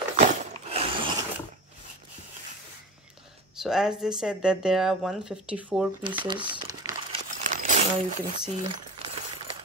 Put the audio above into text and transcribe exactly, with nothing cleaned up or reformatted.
So as they said that there are one fifty-four pieces. Now you can see.